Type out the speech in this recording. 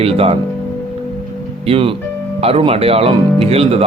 தான் இவ் அரும் அடையாளம் நிகழ்ந்ததாக.